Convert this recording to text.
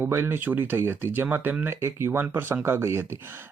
મોબાઈલની ચોરી થઈ હતી, જેમાં તેમને એક યુવાન પર શંકા ગઈ હતી.